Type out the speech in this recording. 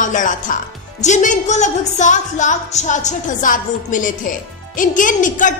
लड़ा था, जिनमें इनको लगभग 7,66,000 वोट मिले थे। इनके निकट।